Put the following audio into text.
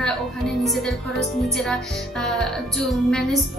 ওখানে নিজেদের খরচ নিজেরা ম্যানেজ।